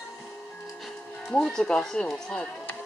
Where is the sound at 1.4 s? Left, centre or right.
Centre.